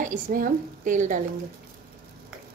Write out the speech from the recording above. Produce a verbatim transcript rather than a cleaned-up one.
इसमें हम तेल डालेंगे।